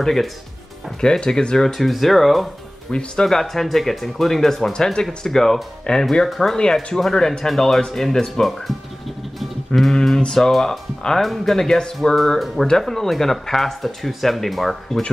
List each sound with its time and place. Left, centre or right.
0.0 s speech: centre
1.7 s speech: centre
2.9 s speech: left
3.3 s speech: centre
4.7 s speech: centre
6.5 s speech: centre
9.7 s a sound: left
10.0 s speech: centre